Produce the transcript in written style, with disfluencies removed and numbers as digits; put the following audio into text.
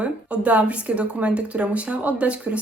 Oddałam wszystkie dokumenty, które musiałam oddać, które